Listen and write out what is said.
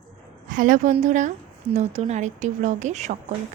Hello বন্ধুরা, নতুন আরেকটি ব্লগে সকলকে।